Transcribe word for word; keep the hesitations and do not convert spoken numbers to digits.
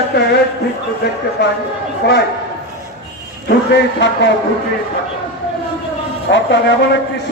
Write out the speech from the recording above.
ঠিক দেখতে পাই প্রায় ধুতেই থাকো, ধুতেই থাকো, অর্থাৎ এমন একটি।